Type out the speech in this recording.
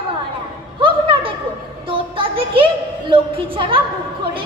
ভরা। হোক না দেখো, তোরটা দেখি লক্ষ্মী ছাড়া মুখ।